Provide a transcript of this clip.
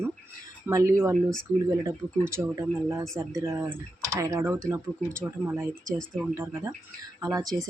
మళ్ళీ వాళ్ళు స్కూల్కి వెళ్ళేటప్పుడు కూర్చోవటం, మళ్ళీ సర్ది రెడీ అవుతున్నప్పుడు కూర్చోవటం అలా అయితే చేస్తూ ఉంటారు కదా. అలా చేసే.